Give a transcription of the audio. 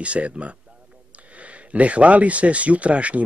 7. Ne hvali se s jutrašnjim.